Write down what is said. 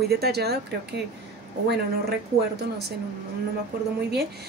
Detallado, creo que, o bueno, no recuerdo, no sé, no me acuerdo muy bien.